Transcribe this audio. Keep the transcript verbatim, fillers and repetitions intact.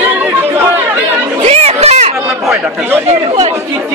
Тихо!